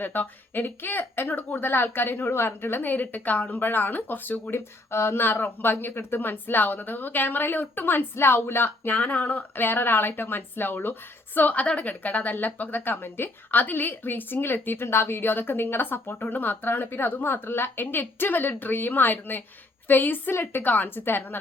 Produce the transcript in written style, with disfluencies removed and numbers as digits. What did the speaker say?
കേട്ടോ. എനിക്ക് എന്നോട് കൂടുതൽ ആൾക്കാർ എന്നോട് പറഞ്ഞിട്ടുള്ളത് നേരിട്ട് കാണുമ്പോഴാണ് കുറച്ചുകൂടി നിറം ഭംഗിയൊക്കെ എടുത്ത് മനസ്സിലാവുന്നത്. ക്യാമറയിൽ ഒട്ടും മനസ്സിലാവൂല, ഞാനാണോ വേറെ ഒരാളായിട്ടോ മനസ്സിലാവുള്ളൂ. സോ അതവിടെ കിടക്കട്ടെ, അതല്ല ഇപ്പൊ കമന്റ്. അതിൽ റീച്ചിങ്ങിൽ എത്തിയിട്ടുണ്ട് ആ വീഡിയോ. അതൊക്കെ നിങ്ങളുടെ സപ്പോർട്ട് കൊണ്ട് മാത്രമാണ്. പിന്നെ അത് മാത്രമല്ല, എന്റെ ഏറ്റവും വലിയ ഡ്രീം ആയിരുന്നു ഫേസിലിട്ട് കാണിച്ചു തരണം.